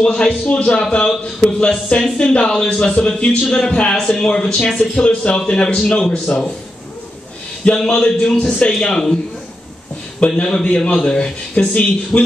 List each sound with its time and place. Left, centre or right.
0.0 s a man's voice: centre
7.6 s a man's voice: centre
8.7 s speech: centre
10.2 s a man's voice: left